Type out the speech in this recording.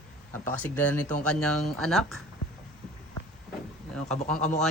Napakasigla na nitong kanyang anak. Yung kamukhang kamukha.